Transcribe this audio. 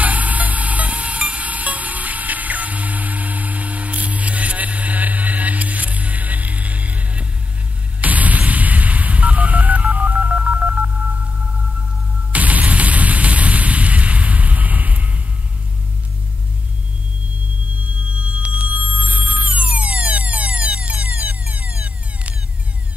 (no speech)